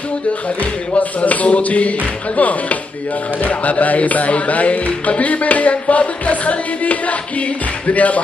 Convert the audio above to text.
خليني نوصل صوتي، خليني نغني يا خلي Bye bye bye bye. قلبي مليان فاضل كاس، خليني نحكي دنيا.